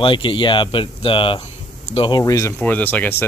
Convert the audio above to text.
Like it, yeah, but the whole reason for this, like I said,